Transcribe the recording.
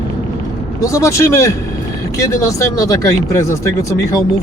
No zobaczymy, kiedy następna taka impreza. Z tego, co Michał.